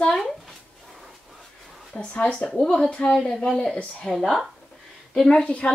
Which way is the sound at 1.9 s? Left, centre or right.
Left.